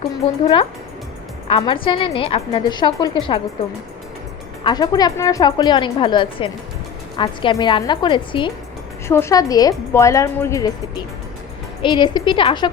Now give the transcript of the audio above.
বন্ধুরা, আমার চ্যানেলে আপনাদের সকলকে স্বাগতম। আশা করি আপনারা সকলেই অনেক ভালো আছেন। আজকে আমি রান্না করেছি শসা দিয়ে ব্রয়লার মুরগির রেসিপি। এই রেসিপিটা আশা